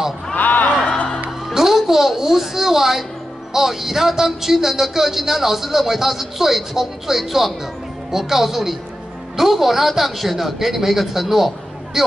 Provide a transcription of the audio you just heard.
好。如果吴斯怀，哦，以他当军人的个性，他老是认为他是最冲最壮的。我告诉你，如果他当选了，给你们一个承诺。